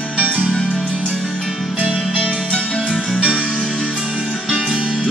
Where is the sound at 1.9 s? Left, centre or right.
Right.